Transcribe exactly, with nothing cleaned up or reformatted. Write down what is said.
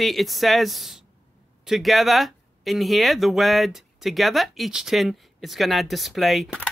It says together in here, the word together. Each tin is gonna display.